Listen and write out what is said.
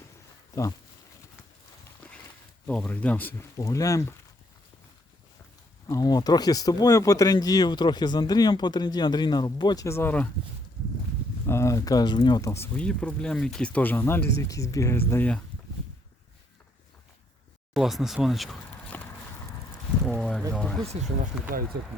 Так. Добре, йдемо собі погуляємо. О, трохи з тобою потрендів, трохи з Андрієм потрендів. Андрій на роботі зараз. Каже, в нього там свої проблеми, якісь теж аналізи якісь бігає, здає. Класне сонечко. О, як добре. Ти в курсі, що наш Миколаїв церкву?